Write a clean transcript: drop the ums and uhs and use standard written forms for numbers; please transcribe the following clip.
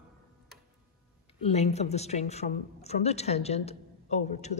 length of the string from the tangent over to